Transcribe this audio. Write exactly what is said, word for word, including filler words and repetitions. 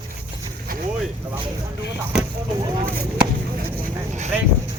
โอ้ยระวัง